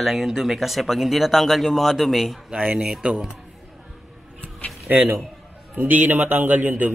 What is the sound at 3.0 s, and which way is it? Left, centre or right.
Speech, centre.